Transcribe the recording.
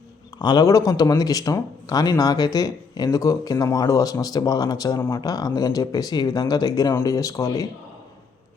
అలా కూడా కొంతమందికి ఇష్టం, కానీ నాకైతే ఎందుకో కింద మాడు వాసన వస్తే బాగా నచ్చదనమాట. అందుకని చెప్పేసి ఈ విధంగా దగ్గరే ఉండి చేసుకోవాలి.